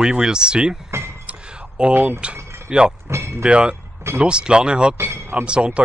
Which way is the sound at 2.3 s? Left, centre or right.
Right.